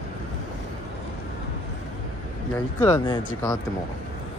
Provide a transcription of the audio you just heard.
いや、いくらね、時間あっても。